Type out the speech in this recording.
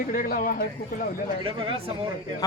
इकडे एक लावा, हळद कुकू लावलेला आहे. बघा समोर.